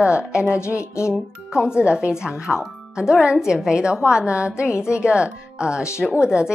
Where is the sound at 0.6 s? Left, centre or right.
Left.